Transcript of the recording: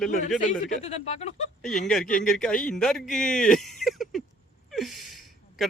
நல்லா இருக்கு, நல்லா இருக்கு. தான் பார்க்கணும். எங்க இருக்கு, எங்க இருக்கு? ஐ, இந்தா இருக்கு.